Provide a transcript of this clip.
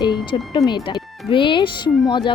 এই ছোট্ট মেয়েটা বেশ মজা।